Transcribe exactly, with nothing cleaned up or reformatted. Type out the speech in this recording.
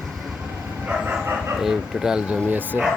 এই টোটাল জমি আছে।